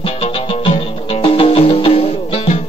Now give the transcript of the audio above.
(no speech)